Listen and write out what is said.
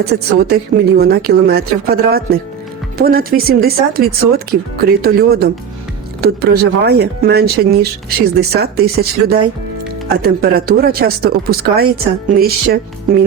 Мільйона кілометрів квадратних. Понад 80% вкрито льодом. Тут проживає менше ніж 60 тисяч людей, а температура часто опускається нижче.